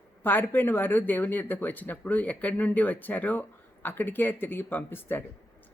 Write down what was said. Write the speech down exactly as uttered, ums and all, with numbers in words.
పారిపోయిన వారు దేవుని యొద్దకు వచ్చినప్పుడు ఎక్కడి నుండి వచ్చారో అక్కడికే తిరిగి పంపిస్తాడు.